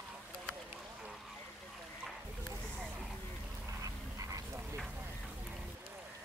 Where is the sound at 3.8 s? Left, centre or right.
Right.